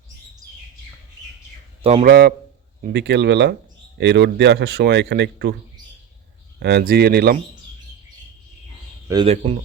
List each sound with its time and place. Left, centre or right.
1.8 s a man's voice: right
2.0 s speech: right
6.6 s speech: right
9.0 s speech: centre